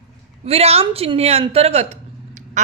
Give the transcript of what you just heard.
विरामचिन्हे अंतर्गत.